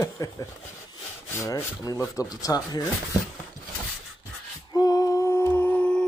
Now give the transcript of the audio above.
All right, let me lift up the top here.